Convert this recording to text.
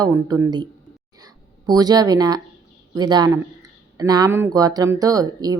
ఉంటుంది. పూజా విధానం: నామం గోత్రంతో ఈ.